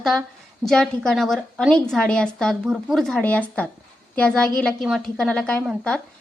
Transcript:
आता ज्या ठिकाणावर अनेक झाडे असतात, भरपूर झाडे असतात, त्या जागेला किंवा ठिकाणाला काय म्हणतात?